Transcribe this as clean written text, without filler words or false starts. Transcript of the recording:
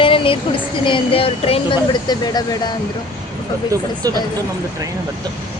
ನೀರು ಕುಡಿಸ್ತೀನಿ ಅಂದೆ, ಅವ್ರು ಟ್ರೈನ್ ಬಂದ್ಬಿಡುತ್ತೆ, ಬೇಡ ಬೇಡ ಅಂದರು. ನಮ್ದು ಟ್ರೈನ್ ಬಂತು.